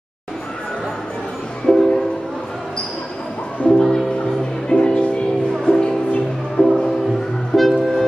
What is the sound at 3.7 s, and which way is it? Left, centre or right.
Music, centre.